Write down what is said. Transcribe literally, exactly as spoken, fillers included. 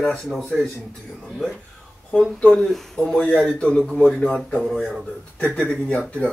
なしの精神というのをね、本当に思いやりとぬくもりのあったものをやろうと徹底的にやってるわけ。